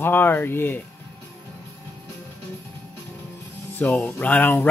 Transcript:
Hard yet. So right on.